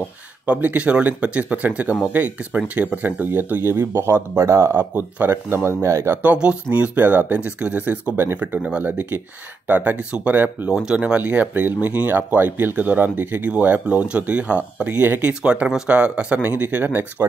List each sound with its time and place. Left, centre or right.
0.5 s speech: centre; by 6.1 s right
6.2 s speech: centre
8.5 s speech: centre
8.8 s speech: right
10.7 s speech: centre